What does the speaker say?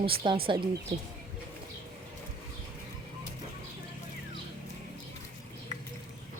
Mustasa dito.